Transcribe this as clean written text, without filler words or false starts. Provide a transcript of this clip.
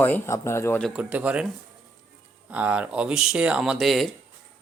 হয় আপনারা যোগাযোগ করতে পারেন। আর অবশ্যই আমাদের।